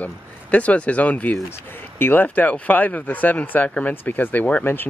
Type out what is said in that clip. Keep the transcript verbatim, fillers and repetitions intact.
This was his own views. He left out five of the seven sacraments because they weren't mentioned.